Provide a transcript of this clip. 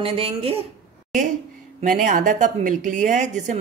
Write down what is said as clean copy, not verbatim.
होने देंगे। मैंने आधा कप मिल्क लिया है जिसे।